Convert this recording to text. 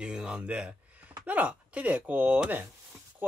いうのなんで、なら手でこうね、こう。